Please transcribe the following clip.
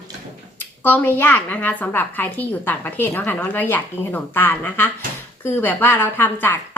ก็ไม่ยากนะคะสำหรับใครที่อยู่ต่างประเทศเนาะค่ะเนาะเราอยากกินขนมตาลนะคะ คือแบบว่าเราทำจาก